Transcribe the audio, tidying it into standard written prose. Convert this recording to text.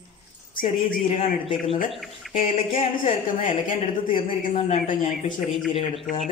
ചെറിയ ജീരകമാണ് എടുത്തേക്കുന്നത്. ഏലക്കയാണ് ചേർക്കുന്നത്. ഏലക്ക എന്റെ അടുത്ത് തീർന്നിരിക്കുന്നതുകൊണ്ടാണ് കേട്ടോ ഞാനിപ്പോൾ ചെറിയ ജീരകം എടുത്തത്. അത്.